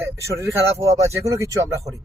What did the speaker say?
শরীর খারাপ হওয়া বা যে কোনো কিছু আমরা করি।